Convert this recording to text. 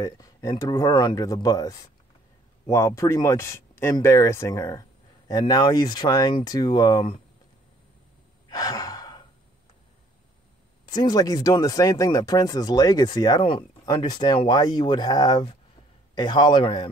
And threw her under the bus while pretty much embarrassing her. And now he's trying to, seems like he's doing the same thing that Prince's Legacy. I don't understand why you would have a hologram.